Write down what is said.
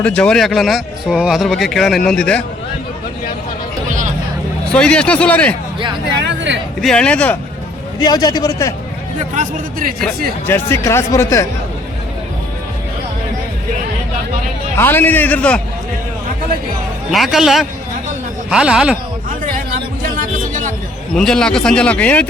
ನೋಡಿ, ಜವಾರಿ ಆಕಳನ. ಸೊ ಅದ್ರ ಬಗ್ಗೆ ಕೇಳೋಣ. ಇನ್ನೊಂದಿದೆ. ಸೊ ಇದು ಎಷ್ಟನೇ ಸೂಲ ರೀ? ಇದು ಎರಡನೇದು. ಇದು ಯಾವ ಜಾತಿ ಬರುತ್ತೆ? ಕ್ರಾಸ್ ಬರ್ತೈತ್ರಿ, ಜೆರ್ಸಿ. ಜರ್ಸಿ ಕ್ರಾಸ್ ಬರುತ್ತೆ. ಹಾಲೇನಿದೆ ಇದ್ರದ್ದು? ನಾಲ್ಕಲ್ಲ? ಹಾಲು ಹಾಲು? ಮುಂಜಾನೆ 4, ಸಂಜೆ 4. ಏನು?